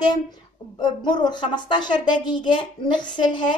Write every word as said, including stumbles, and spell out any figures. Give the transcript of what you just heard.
بمرور خمستاشر دقيقة نغسلها.